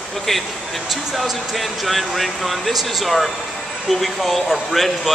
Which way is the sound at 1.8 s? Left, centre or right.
Centre.